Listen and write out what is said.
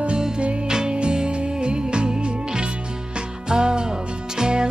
Days of.